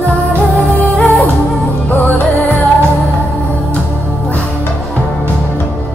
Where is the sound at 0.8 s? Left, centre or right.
Left.